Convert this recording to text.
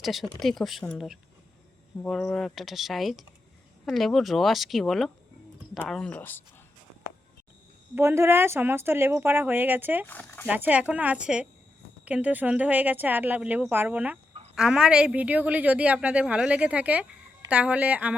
এটা সত্যিই খুব সুন্দর, বড় বড় একটা সাইজ। আর লেবুর রস কি বলো, দারুণ রস। বন্ধুরা, সমস্ত লেবু পাড়া হয়ে গেছে, গাছে এখনও আছে, কিন্তু সন্ধে হয়ে গেছে, আর লেবু পারবো না। আমার এই ভিডিওগুলি যদি আপনাদের ভালো লেগে থাকে তাহলে আমার।